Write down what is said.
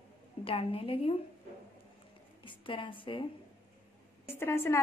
डालने लगी हूँ इस तरह से। इस तरह से।